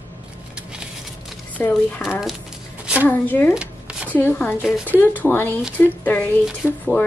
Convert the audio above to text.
So we have 100, 200, 220, 230, 240.